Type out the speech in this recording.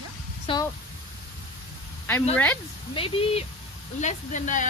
So I'm red? Maybe less than.